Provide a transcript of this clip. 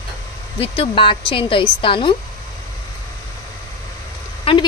With back చైన్తో ఇస్తాను. And.